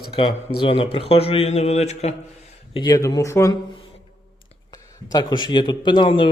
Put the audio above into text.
Така зона прихожої невеличка, є домофон. Також є тут пенал.